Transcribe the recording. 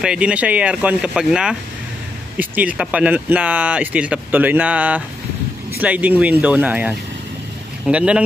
Ready na siya i-aircon kapag na steel top na steel top tuloy na sliding window na. Ayan. Ang ganda ng